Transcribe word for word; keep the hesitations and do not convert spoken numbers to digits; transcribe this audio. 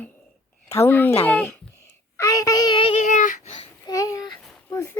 다음 날. 아야야야, 아야, 무슨.